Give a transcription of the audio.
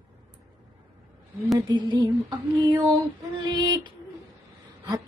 Madilim ang iyong paligid at